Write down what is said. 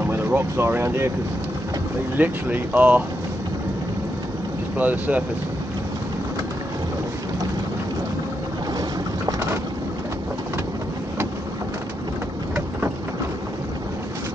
Where the rocks are around here, because they literally are just below the surface.